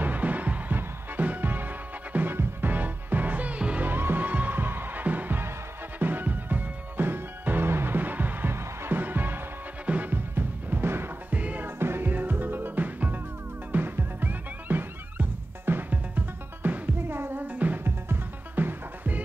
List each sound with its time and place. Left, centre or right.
0.0 s music: right
3.8 s music: right
11.3 s music: right
11.8 s music: right
17.8 s music: right